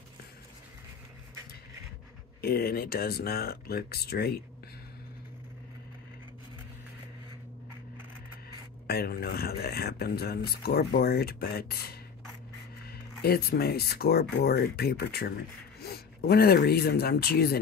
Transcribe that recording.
And it does not look straight. I don't know how that happens on the scoreboard, but it's my scoreboard paper trimmer. One of the reasons I'm choosing